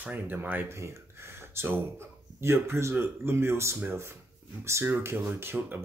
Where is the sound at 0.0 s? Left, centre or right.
Right.